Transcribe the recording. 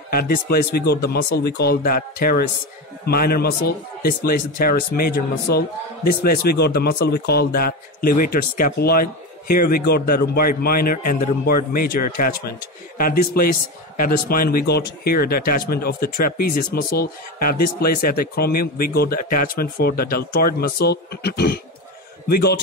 At this place we got the muscle we call that teres minor muscle. This place the teres major muscle. This place we got the muscle we call that levator scapulae. Here we got the rhomboid minor and the rhomboid major attachment. At this place at the spine we got here the attachment of the trapezius muscle. At this place at the acromion we got the attachment for the deltoid muscle. We got